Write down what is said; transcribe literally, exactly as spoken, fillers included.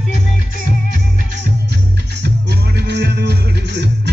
ஓடுது அது ஓடுது.